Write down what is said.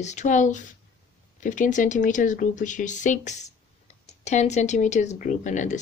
is 12, 15 centimeters group, which is 6, 10 centimeters group another